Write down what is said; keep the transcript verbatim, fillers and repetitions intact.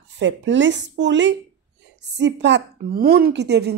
fè plis pou li, si pat moun ki te vin.